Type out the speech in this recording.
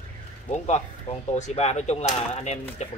4 con. Con Toshiba nói chung là anh em chụp.